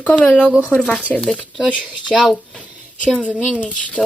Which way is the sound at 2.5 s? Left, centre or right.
Right.